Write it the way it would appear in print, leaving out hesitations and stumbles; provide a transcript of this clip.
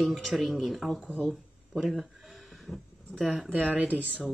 Tincturing in alcohol, whatever. They are ready, so